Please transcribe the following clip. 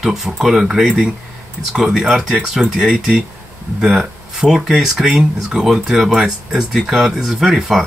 For color grading, it's got the RTX 2080, the 4K screen, it's got 1 terabyte SD card. It's very fast.